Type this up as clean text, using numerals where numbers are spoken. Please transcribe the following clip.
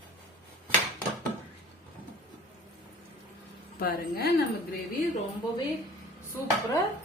பாருங்க, நம்ம கிரேவி ரொம்பவே சூப்பரா.